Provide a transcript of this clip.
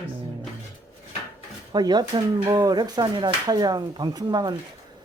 네. 여하튼 뭐 렉산이나 차양 방충망은.